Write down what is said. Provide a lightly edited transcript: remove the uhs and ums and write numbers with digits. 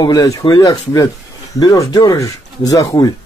Блядь, хуякс, блядь. Берешь, дергаешь за хуй.